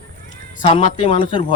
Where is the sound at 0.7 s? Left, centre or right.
Left.